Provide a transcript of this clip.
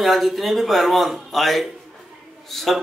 यहाँ जितने भी पहलवान आए सब।